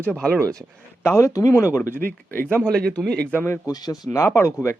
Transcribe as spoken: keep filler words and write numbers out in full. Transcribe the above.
ভালো রয়েছে, তাহলে তুমি মনে করবে যদি এক্সাম হলে গিয়ে তুমি এক্সামের কোশ্চেন্স না পারো খুব একটা।